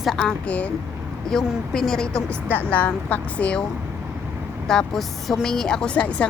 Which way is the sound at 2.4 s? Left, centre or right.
Left.